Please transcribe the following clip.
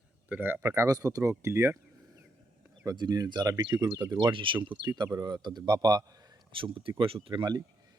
তো এটা আপনার কাগজপত্র ক্লিয়ার। আপনার যারা বিক্রি করবে তাদের ওয়ারিশি সম্পত্তি, তারপরে তাদের বাপা সম্পত্তি ক্রয় সূত্রের মালিক।